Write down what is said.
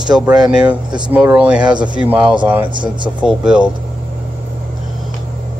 Still brand new. This motor only has a few miles on it since a full build.